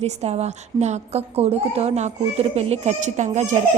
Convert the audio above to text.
బెదిరిస్తావా? నా అక్క కొడుకుతో నా కూతురు పెళ్ళి ఖచ్చితంగా జరిపి.